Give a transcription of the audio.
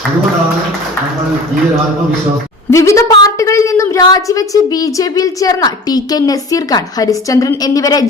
അതുകൊണ്ടാണ് നമ്മൾ ഈ ഒരു ആത്മവിശ്വാസം. വിവിധ പാർട്ടികളിൽ നിന്നും രാജിവെച്ച് ബിജെപിയിൽ ചേർന്ന ടി.കെ. നസീർ ഖാൻ, ഹരിശ്ചന്ദ്രൻ എന്നിവരെ.